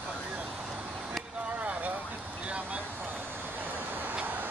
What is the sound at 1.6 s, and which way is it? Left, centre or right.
Vehicle, right.